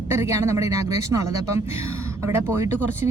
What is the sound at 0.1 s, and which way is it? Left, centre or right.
Speech, centre.